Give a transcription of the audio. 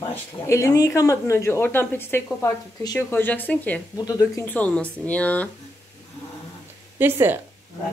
Başlayalım. Elini yıkamadan önce oradan peçeteyi kopartıp köşeye koyacaksın ki burada döküntü olmasın ya. Neyse.